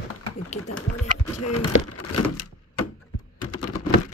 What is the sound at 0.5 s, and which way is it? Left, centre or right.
Speech, left.